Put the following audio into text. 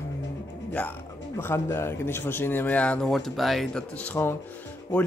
Ja, we gaan, ik heb niet zoveel zin in, maar ja, dat hoort erbij. Dat is gewoon...